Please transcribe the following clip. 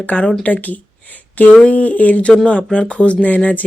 কারণটা কি? কেউই এর জন্য আপনার খোঁজ নেয় না যে।